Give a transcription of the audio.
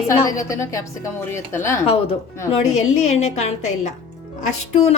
ಮಸಾಲೆ ಜೊತೆನೂ ಕ್ಯಾಪ್ಸಿಕಮ್ ಉರಿಯುತ್ತಲ್ಲ. ಹೌದು, ನೋಡಿ, ಎಲ್ಲಿ ಎಣ್ಣೆ ಕಾಣ್ತಾ ಇಲ್ಲ ಅಷ್ಟು.